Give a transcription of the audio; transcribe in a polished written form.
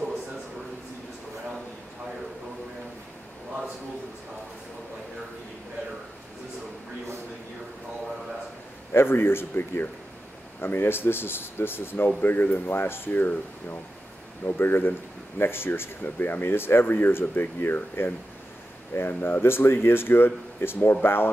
A sense of urgency just around the entire program. A lot of schools in this conference look like they're getting better. Is this a real big year for Colorado basketball? Every year's a big year. I mean, this is no bigger than last year, no bigger than next year's going to be. I mean, every year's a big year, and this league is good. It's more balanced.